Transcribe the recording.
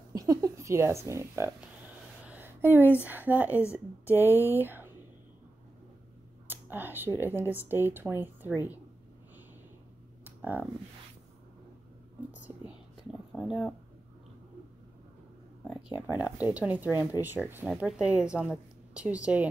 If you'd ask me. But anyways, that is day, shoot, I think it's day 23. Let's see, can I find out? I can't find out. Day 23, I'm pretty sure, because my birthday is on the Tuesday.